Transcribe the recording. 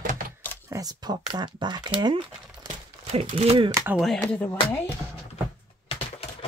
Let's pop that back in. Put you away out of the way.